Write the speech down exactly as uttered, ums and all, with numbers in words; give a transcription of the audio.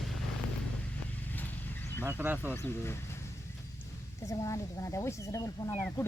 भाकर असावा संग. त्याच्यामुळे आली होती, पण आता वैशीचा डबल फोन आला ना कुठं.